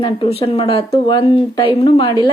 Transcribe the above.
ನಾನು ಟ್ಯೂಷನ್ ಮಾಡತ್ತು ಒಂದು ಟೈಮ್ನು ಮಾಡಿಲ್ಲ.